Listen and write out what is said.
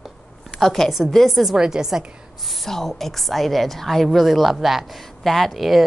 Okay, so this is what it is. Like, so excited. I really love that. That is.